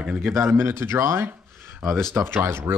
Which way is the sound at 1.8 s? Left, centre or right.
Centre.